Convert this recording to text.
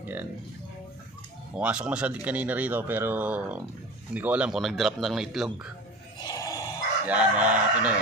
Yan. Pumasok na siya din kanina rito pero hindi ko alam kung nag-drop ng itlog. Yan mga Pinoy.